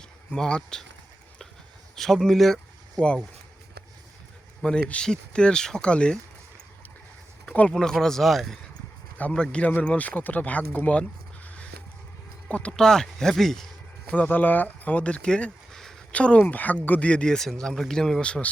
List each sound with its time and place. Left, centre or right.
0.3 s speech: centre
2.0 s speech: centre
4.6 s speech: centre
7.4 s a sound: left
7.7 s speech: centre
9.3 s speech: centre
11.4 s a sound: centre
12.5 s speech: centre
14.1 s speech: left